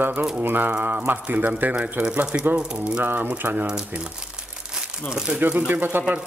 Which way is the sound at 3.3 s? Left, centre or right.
Right.